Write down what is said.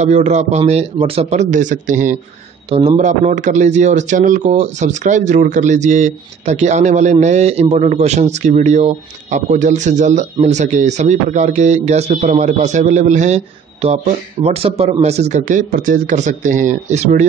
भी ऑर्डर आप हमें व्हाट्सएप पर दे सकते हैं। तो नंबर आप नोट कर लीजिए और इस चैनल को सब्सक्राइब ज़रूर कर लीजिए ताकि आने वाले नए इंपॉर्टेंट क्वेश्चंस की वीडियो आपको जल्द से जल्द मिल सके। सभी प्रकार के गैस पेपर हमारे पास अवेलेबल हैं, तो आप व्हाट्सएप पर मैसेज करके परचेज कर सकते हैं। इस वीडियो।